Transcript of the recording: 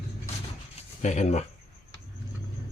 นี่เห็นบ่